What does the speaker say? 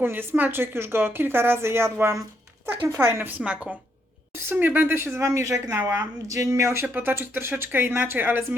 Ogólnie smalczyk, już go kilka razy jadłam. Całkiem fajny w smaku. W sumie będę się z Wami żegnała. Dzień miał się potoczyć troszeczkę inaczej, ale